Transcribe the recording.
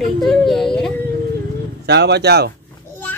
Đi chiều về vậy đó. Sao ba Châu?